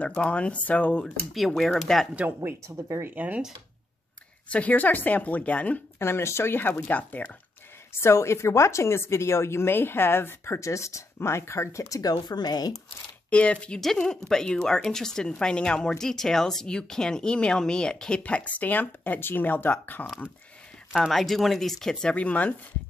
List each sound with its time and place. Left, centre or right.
0.0 s speech: left
1.0 s speech: centre
2.1 s speech: right
2.7 s speech: right
3.2 s speech: right
4.5 s speech: left
5.9 s a woman's voice: left
6.9 s speech: left
7.9 s a woman's voice: left
10.6 s speech: left
13.3 s speech: centre
20.9 s speech: centre
22.1 s speech: left